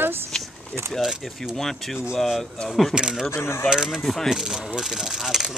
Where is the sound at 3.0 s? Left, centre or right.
Centre.